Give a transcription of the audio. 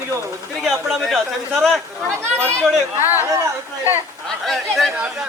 ഒത്തിരി ഗ്യാപ്പിടാൻ പറ്റുമോ സെമി സാറേ? കുറച്ചുകൂടി. അല്ലല്ല.